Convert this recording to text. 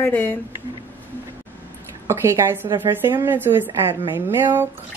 Started. Okay guys, so the first thing I'm going to do is add my milk.